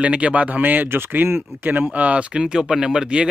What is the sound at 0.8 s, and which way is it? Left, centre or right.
Speech, right.